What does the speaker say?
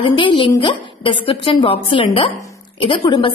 അതിന്റെ link description ബോക്സിലുണ്ട്. ഇത് കുടുംബ.